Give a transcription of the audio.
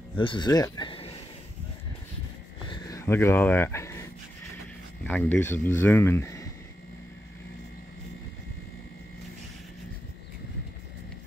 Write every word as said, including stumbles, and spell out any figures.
This is it. Look at all that. I can do some zooming.